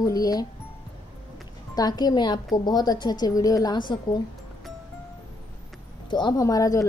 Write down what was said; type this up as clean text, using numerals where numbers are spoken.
भूलिए, ताकि मैं आपको बहुत अच्छे अच्छे वीडियो ला सकूं। तो अब हमारा जो